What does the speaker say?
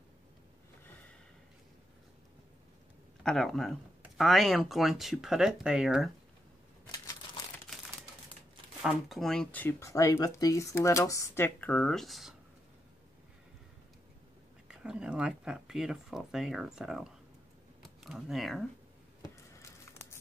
I don't know. I am going to put it there. I'm going to play with these little stickers. I kind of like that beautiful there, though, on there.